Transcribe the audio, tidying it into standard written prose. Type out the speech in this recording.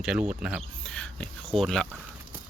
จะรูดนะครับ นี่โคนละ